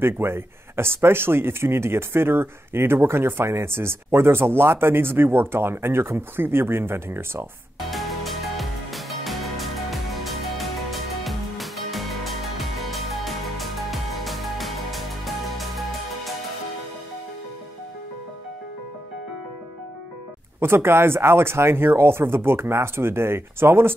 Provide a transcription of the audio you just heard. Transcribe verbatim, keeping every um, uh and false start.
Big way, especially if you need to get fitter, you need to work on your finances, or there's a lot that needs to be worked on and you're completely reinventing yourself. What's up guys, Alex Heyne here, author of the book Master the Day. So I want to